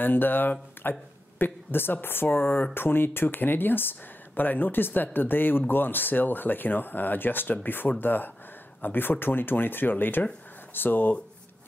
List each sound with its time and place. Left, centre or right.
0.0 s a woman's voice: left
2.2 s speech: left
2.7 s speech: left